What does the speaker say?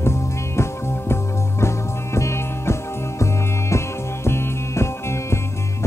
(no speech)